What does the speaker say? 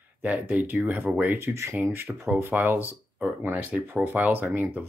That they do have a way to change the profiles, or when I say profiles, I mean the